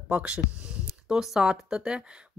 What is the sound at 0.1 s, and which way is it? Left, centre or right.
Speech, centre.